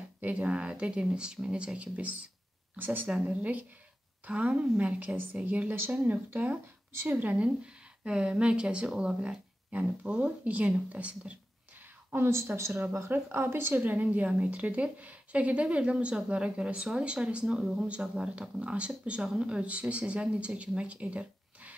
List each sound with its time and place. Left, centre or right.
0.2 s a woman's voice: centre
12.1 s a woman's voice: right; by 21.7 s centre